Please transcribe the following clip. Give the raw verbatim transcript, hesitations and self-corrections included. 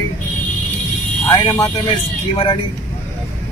ఆయన మాత్రమే స్కీమర్ అని.